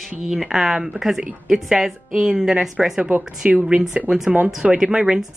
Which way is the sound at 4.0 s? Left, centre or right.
Centre.